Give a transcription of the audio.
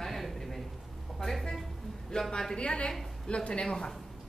En el experimento. ¿Os parece? Los materiales los tenemos aquí.